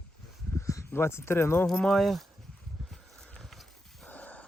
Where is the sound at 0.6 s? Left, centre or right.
Left.